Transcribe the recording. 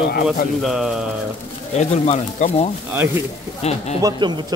고맙습니다. 애들 많으니까 뭐. 아이, 호박 좀 붙여.